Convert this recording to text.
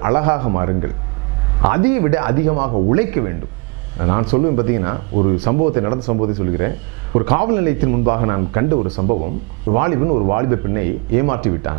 அழகாக மாறுங்கள். அதை விட அதிகமாக உழைக்க வேண்டும். நான் சொல்லுவேன் பார்த்தீங்கன்னா, ஒரு சம்பவத்தை, நடந்த சம்பவத்தை சொல்கிறேன். ஒரு காவல் நிலையத்தின் முன்பாக நான் கண்ட ஒரு சம்பவம். ஒரு வாலிபன் ஒரு வாலிப பெண்ணை ஏமாற்றி விட்டான்.